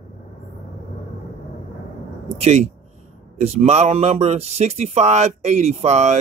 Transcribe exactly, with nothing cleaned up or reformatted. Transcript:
Okay, it's model number sixty-five eighty-five.